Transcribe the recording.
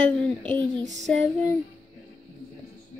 787.